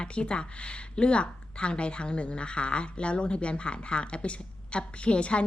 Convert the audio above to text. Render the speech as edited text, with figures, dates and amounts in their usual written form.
ที่จะ เลือกทางใดทางหนึ่งนะคะ แล้วลงทะเบียนผ่านทางแอปพลิเคชัน